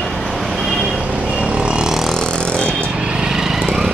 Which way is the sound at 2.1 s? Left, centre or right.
Centre.